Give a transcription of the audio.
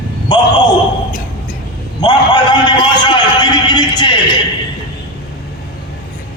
বাপু মহাত্মা গান্ধী মহাশয় তিনি কি লিখছেন?